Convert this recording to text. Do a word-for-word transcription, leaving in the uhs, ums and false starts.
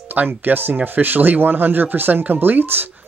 I'm guessing officially one hundred percent complete?